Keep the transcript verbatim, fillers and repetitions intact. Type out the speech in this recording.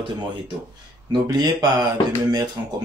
Votre mojito. N'oubliez pas de me mettre en commentaire.